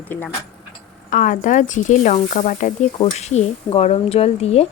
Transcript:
দিলাম। আদা, জিরে, লঙ্কা বাটা দিয়ে কষিয়ে গরম জল দিয়ে।